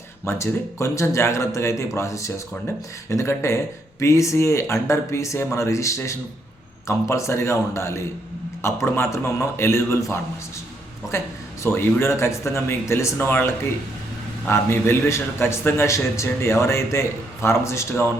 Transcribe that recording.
మంచిది. కొంచెం జాగ్రత్తగా అయితే ఈ ప్రాసెస్ చేసుకోండి. ఎందుకంటే PCI, under PCI మన రిజిస్ట్రేషన్ కంపల్సరీగా ఉండాలి. అప్పుడు మాత్రమే మనం eligible pharmacist. Okay, so ఈ వీడియోలో ఖచ్చితంగా మీకు తెలిసిన వాళ్ళకి మీ వెల్ విషర్ ఖచ్చితంగా షేర్ చేయండి. ఎవరైతే ఫార్మసిస్ట్గా